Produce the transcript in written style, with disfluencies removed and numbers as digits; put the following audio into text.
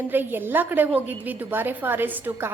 ಅಂದರೆ ಎಲ್ಲ ಕಡೆ ಹೋಗಿದ್ವಿ. ದುಬಾರೆ ಫಾರೆಸ್ಟು.